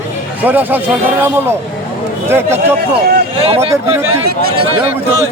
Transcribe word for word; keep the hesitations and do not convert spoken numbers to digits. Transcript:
স্বৈরাচার সরকারের আমলও যে একটা চক্র আমাদের বিরুদ্ধে নিয়মিত।